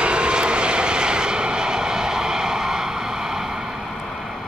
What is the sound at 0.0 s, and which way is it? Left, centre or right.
Vehicle, right.